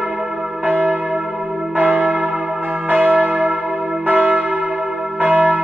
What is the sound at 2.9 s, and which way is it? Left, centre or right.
Church bell, right.